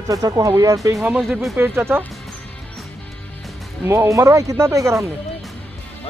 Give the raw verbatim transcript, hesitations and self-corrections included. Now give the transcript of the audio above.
चाचा को we are paying, how much did we pay चाचा? उमर भाई कितना पे करा हमने?